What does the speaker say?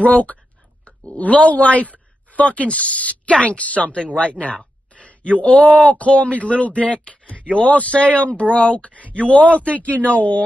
Broke, low-life fucking skank something right now. You all call me Little Dick. You all say I'm broke. You all think you know all.